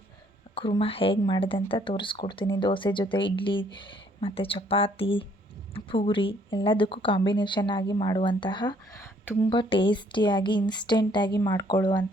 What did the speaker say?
ಕುರ್ಮಾ ಹೇಗೆ ಮಾಡೋದಂತ ತೋರಿಸ್ಕೊಡ್ತೀನಿ. ದೋಸೆ ಜೊತೆ ಇಡ್ಲಿ ಮತ್ತು ಚಪಾತಿ, ಪೂರಿ ಎಲ್ಲದಕ್ಕೂ ಕಾಂಬಿನೇಷನ್ ಆಗಿ ಮಾಡುವಂತಹ ತುಂಬ ಟೇಸ್ಟಿಯಾಗಿ ಇನ್ಸ್ಟೆಂಟಾಗಿ ಮಾಡ್ಕೊಳ್ಳುವಂಥ.